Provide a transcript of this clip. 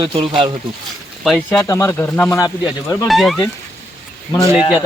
થોડું સારું હતું. પૈસા તમારા ઘરના મને આપી દેજો, બરોબર? ઘેર જઈને મને લઈ ગયા.